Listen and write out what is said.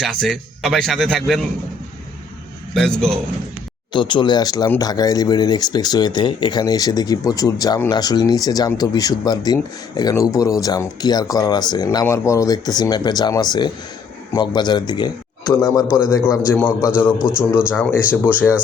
আছে, সবাই সাথে থাকবেন। Let's go. তো চলে আসলাম ঢাকা এলিভেটেড এক্সপ্রেসওয়েতে। এখানে এসে দেখি প্রচুর জাম। না আসলে নিচে জাম তো বৃহস্পতিবার দিন, এখানে উপরেও জাম, কি আর করার আছে। নামার পরও দেখতেছি ম্যাপে জাম আছে মগবাজারের দিকে। তো নামার পরে দেখলাম যে মগবাজারও প্রচণ্ড জাম, এসে বসে আছে।